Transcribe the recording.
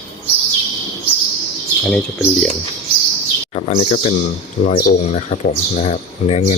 อันนี้จะเป็นเหรียญ ครับ อันนี้ก็เป็นรอยองค์นะครับผมนะครับเนื้อเงิน